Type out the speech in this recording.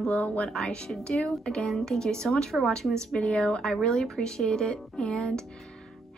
Below what I should do. Again, thank you so much for watching this video. I really appreciate it, and